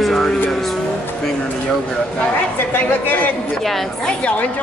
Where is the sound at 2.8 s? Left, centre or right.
Left.